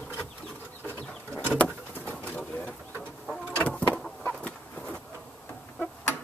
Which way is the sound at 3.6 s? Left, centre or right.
Left.